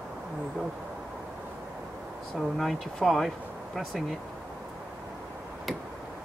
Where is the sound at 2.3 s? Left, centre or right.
Centre.